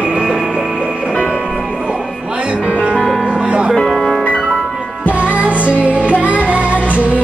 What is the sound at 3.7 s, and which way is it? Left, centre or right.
Music, centre.